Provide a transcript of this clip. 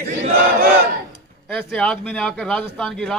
ऐसे आदमी ने आकर राजस्थान की।